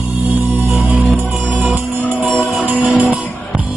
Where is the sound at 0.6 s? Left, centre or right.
Right.